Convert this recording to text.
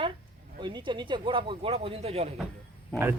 ওই নিচে নিচে গোড়া গোড়া পর্যন্ত জল হয়ে গেল। আর।